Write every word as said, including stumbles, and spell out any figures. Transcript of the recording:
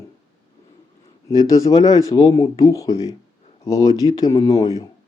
Не дозволяй злому духові володіти мною.